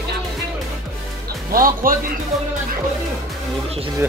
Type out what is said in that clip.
म खोजिदिन्छु। सुशील।